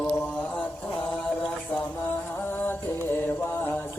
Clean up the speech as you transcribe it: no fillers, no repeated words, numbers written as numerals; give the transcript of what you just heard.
Aṭṭhārasa mahādevā